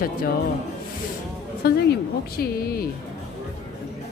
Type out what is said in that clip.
셨죠. 선생님 혹시.